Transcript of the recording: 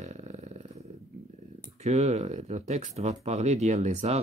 Que le texte va parler ديال les arts.